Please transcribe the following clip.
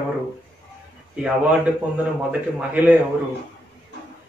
ఎవరు? ఈ అవార్డు పొందిన మొదటి మహిళ ఎవరు?